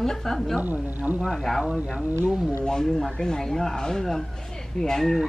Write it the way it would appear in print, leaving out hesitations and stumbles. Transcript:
Nhất phải không chú? Đúng rồi, không có gạo dạng lúa mùa, nhưng mà cái này nó ở cái dạng như.